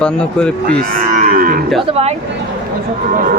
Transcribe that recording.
53 করে পিস তিনটা।